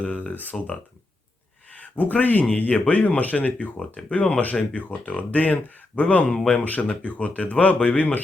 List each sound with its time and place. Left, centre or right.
0.0 s speech: left
1.7 s speech: left
2.4 s speech: left
3.8 s speech: left
6.2 s speech: centre
6.5 s speech: left